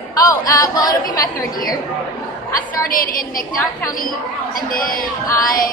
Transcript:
Oh, well, it'll be my third year. I started in McDowell County, and then I